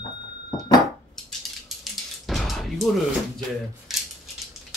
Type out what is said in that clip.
자, 이거를 이제.